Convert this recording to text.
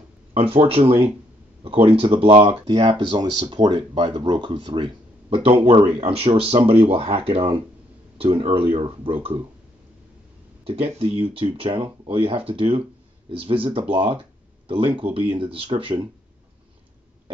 Unfortunately, according to the blog, the app is only supported by the Roku 3. But don't worry, I'm sure somebody will hack it on to an earlier Roku. To get the YouTube channel, all you have to do is visit the blog. The link will be in the description.